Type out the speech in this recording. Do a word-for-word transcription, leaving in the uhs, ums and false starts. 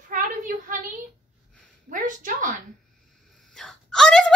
Proud of you, honey. Where's John? On his